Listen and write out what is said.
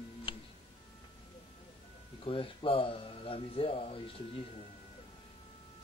Ils connaissent pas la misère, alors ils se disent.